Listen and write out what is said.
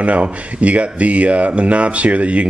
know. You got the knobs here that you can